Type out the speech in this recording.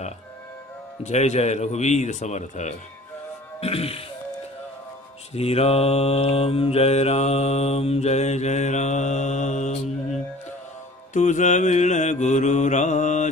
जय जय रघुवीर समर्थ. श्रीराम जय राम जय जय राम, तुझ विण गुरुराज.